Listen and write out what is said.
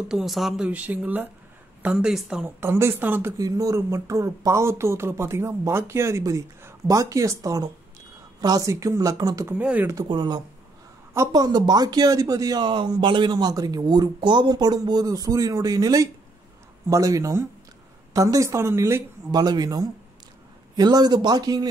சார்ந்த விஷயங்களில் தந்தை ஸ்தானம், தந்தை ஸ்தானத்துக்கு இன்னொரு மற்றொரு பாவத்துவத்தில் பார்த்தீங்கன்னா பாக்கியாதிபதி, பாக்கியஸ்தானம் ராசிக்கும் லக்கணத்துக்குமே அதை எடுத்துக்கொள்ளலாம். அப்போ அந்த பாக்கியாதிபதியாக பலவீனமாக்குறீங்க. ஒரு கோபம் படும்போது சூரியனுடைய நிலை பலவீனம், தந்தை ஸ்தான நிலை பலவீனம், எல்லாவித பாக்கியங்களையும்.